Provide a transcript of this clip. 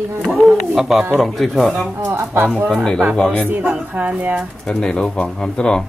A papawr ang chi kha. Aw, a papawr kan nei lo vangin. Sin ang kha nia. Kan nei lo vang khan tiraw.